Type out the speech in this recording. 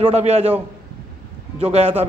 जोड़ा भी आ जाओ जो गया था।